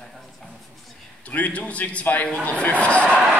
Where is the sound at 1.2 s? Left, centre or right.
Left.